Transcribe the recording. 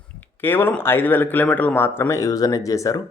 కేవలం 5,000 కిలోమీటర్లు మాత్రమే యూజ్ అనేది చేశారు.